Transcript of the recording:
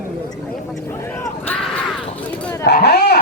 ఆహా!